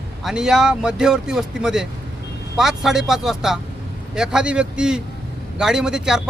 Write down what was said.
आणि या मध्यवर्ती वस्तीमध्ये 5-5:30 वाजता एखादी व्यक्ती गाडीमध्ये चार